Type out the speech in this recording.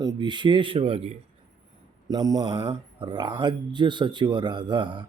ವಿಶೇಷವಾಗಿ ನಮ್ಮ ರಾಜ್ಯ ಸಚಿವರಾದ.